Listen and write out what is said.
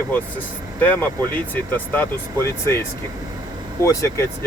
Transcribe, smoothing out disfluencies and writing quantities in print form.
Система поліції та статус поліцейських. Ось яке.